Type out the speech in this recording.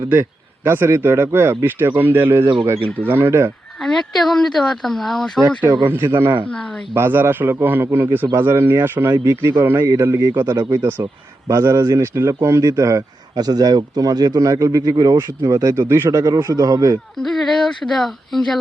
দে গাছেরই তো এটা কয়া 20 টাকা কম দেয়া লয়ে যাবো গা, কিন্তু জানো এটা? আমি একটা কম দিতে পারতাম না, আমার সমস্যা। একটা কম দিতা না? না ভাই। বাজার আসলে কখনো কোনো কিছু বাজারে নিয়ে আসো নাই, বিক্রি করো নাই, এটার লিগে এই কথাটা কইতাছো। বাজারে জিনিস নিলে কম দিতে হয়। আচ্ছা যাই হোক, তোমার যেহেতু নারকেল বিক্রি করে ওষুধ নিবা, তাই তো 200 টাকার ওষুধ হবে? 200 টাকা ওষুধ দাও ইনশাল্লাহ।